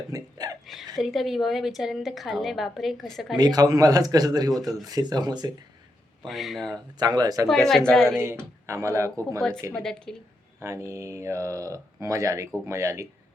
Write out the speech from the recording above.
नाही. तरी त्या विभवने बिचाऱ्याने ते खाल्ले. बापरे, कसं खाल्ले. मी खाऊन मलाच कसं तरी होत होतं ते समोसे. पण चांगलं आहे, संकर्षण मजा आली. दादाने आम्हाला खूप मदत केली. खूपच मदत केली. आणि मजा आली, खूप मजा आली.